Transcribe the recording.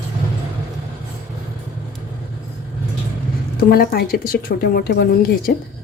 तुम्हाला पाहिजे तसे छोटे मोठे बनवून घ्यायचे.